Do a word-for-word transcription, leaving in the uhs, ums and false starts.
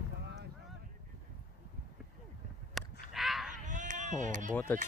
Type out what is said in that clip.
ओ बहुत अच्छी।